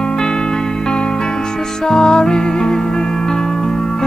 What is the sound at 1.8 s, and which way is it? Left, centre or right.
Music, left.